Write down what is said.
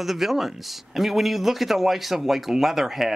The villains. I mean, when you look at the likes of like Leatherhead